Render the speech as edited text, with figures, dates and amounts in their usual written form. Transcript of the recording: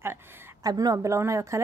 cabno oo bilownay oo kale.